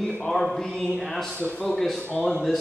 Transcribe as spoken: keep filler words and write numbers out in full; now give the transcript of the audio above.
We are being asked to focus on this.